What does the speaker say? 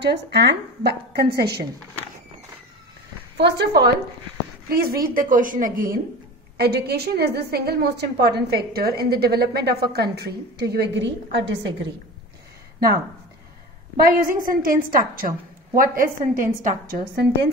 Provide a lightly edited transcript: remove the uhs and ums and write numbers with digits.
And concession. First of all, please read the question again. Education is the single most important factor in the development of a country. Do you agree or disagree? Now, by using sentence structure, what is sentence structure? Sentence